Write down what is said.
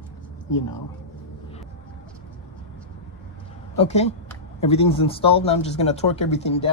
You know. Okay, everything's installed. Now I'm just gonna torque everything down.